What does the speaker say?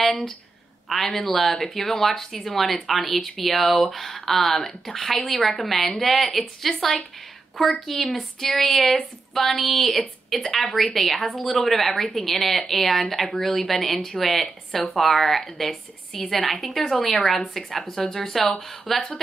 And I'm in love. If you haven't watched season 1, it's on HBO. Highly recommend it. It's just like quirky, mysterious, funny. It's everything. It has a little bit of everything in it, and I've really been into it so far this season. I think there's only around 6 episodes or so. Well, that's what